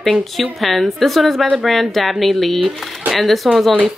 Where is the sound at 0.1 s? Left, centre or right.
Centre.